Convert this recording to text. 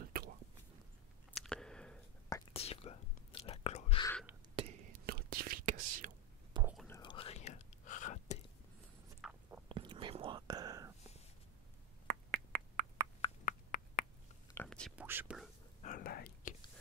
Toi. Active la cloche des notifications pour ne rien rater. Mets-moi un petit pouce bleu, un like.